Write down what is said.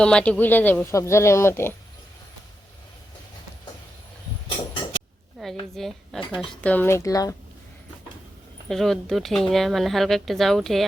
মাটি গুলে যাবো সব জলের মধ্যে। আর এই যে আকাশ তো মেঘলা, রোদ উঠেই না, মানে হালকা একটু যা উঠে।